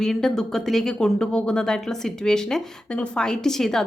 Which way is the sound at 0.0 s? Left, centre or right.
Centre.